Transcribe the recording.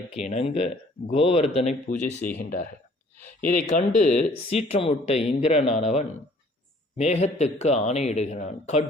இணங்க கோவர்தனை பூஜை செய்கின்றார்கள். இதை கண்டு சீற்றமுட்ட இந்திரனானவன் மேகத்துக்கு ஆணையிடுகிறான்.